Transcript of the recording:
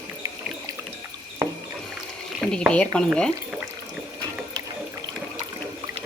கிண்டிக்கிட்டே இருக்கணுங்க.